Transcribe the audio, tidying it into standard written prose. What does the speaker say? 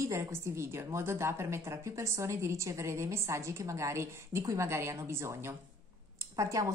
Questi video in modo da permettere a più persone di ricevere dei messaggi di cui magari hanno bisogno. Partiamo.